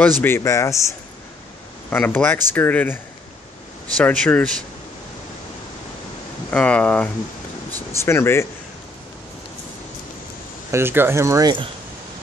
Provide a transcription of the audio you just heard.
Buzzbait bass on a black skirted chartreuse spinnerbait. I just got him right.